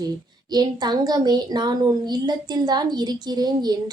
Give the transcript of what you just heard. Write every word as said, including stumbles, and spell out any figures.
என் தங்கமே, நான் உன் இல்லத்தில்தான் இருக்கிறேன் என்று.